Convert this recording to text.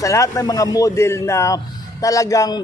Sa lahat ng mga model na talagang